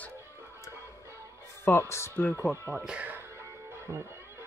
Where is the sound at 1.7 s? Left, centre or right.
Left.